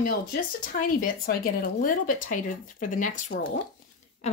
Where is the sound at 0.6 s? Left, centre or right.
Left.